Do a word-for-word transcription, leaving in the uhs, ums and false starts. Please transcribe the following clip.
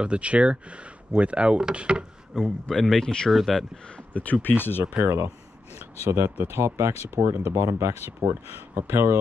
Of the chair without and making sure that the two pieces are parallel, so that the top back support and the bottom back support are parallel.